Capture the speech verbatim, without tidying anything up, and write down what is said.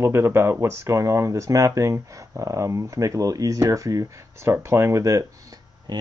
Little bit about what's going on in this mapping um, to make it a little easier for you to start playing with it.